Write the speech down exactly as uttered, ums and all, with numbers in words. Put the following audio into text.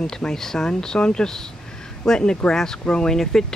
To my son, so I'm just letting the grass grow in. If it